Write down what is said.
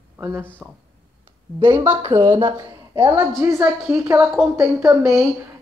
Olha só. Bem bacana. Ela diz aqui que ela contém também